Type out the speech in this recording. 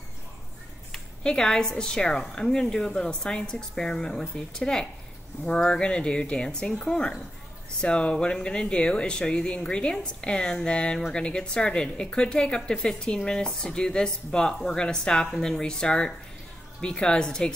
Hey guys, it's Cheryl. I'm going to do a little science experiment with you today. We're going to do dancing corn. So what I'm going to do is show you the ingredients and then we're going to get started. It could take up to 15 minutes to do this, but we're going to stop and then restart because it takes